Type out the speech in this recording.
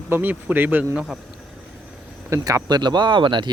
บ่มีผู้ใดเบิ่งเนาะครับ เพิ่นกลับเบิดแล้วบ่วันอาทิตย์